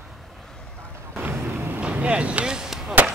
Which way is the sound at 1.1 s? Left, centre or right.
Right.